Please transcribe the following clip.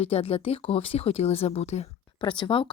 Життя для тих, кого всі хотіли забути. Працював.